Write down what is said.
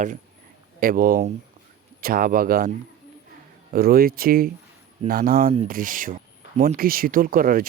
এবং চা বাগান রয়েছে, নানান দৃশ্য মনকে শীতল করার।